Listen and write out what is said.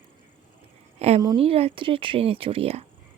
এমনই রাত্রে ট্রেনে চড়িয়া।